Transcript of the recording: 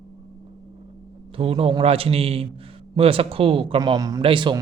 ทูลองค์ราชินี เมื่อสักครู่กระหม่อมได้ส่ง